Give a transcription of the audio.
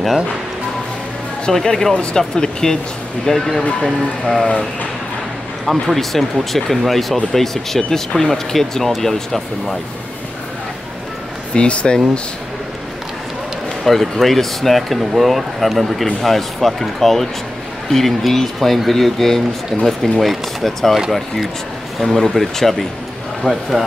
Huh? So I got to get all the stuff for the kids. We got to get everything. I'm pretty simple, chicken, rice, all the basic shit. This is pretty much kids and all the other stuff in life. These things are the greatest snack in the world. I remember getting high as fuck in college, eating these, playing video games, and lifting weights. That's how I got huge and a little bit of chubby. But